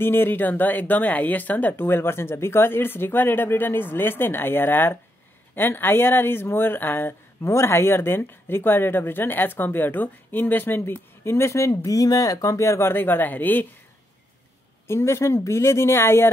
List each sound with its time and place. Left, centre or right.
0.0 s speech: left
7.4 s speech: left
14.9 s speech: left